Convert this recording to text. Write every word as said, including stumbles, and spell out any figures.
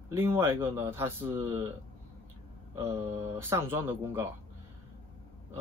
另外一个呢，它是呃上装的公告。